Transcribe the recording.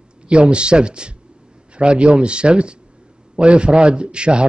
يوم السبت، إفراد يوم السبت وإفراد شهر.